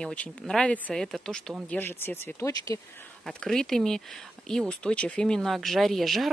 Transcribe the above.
Очень нравится, это то, что он держит все цветочки открытыми и устойчив именно к жаре. Жар.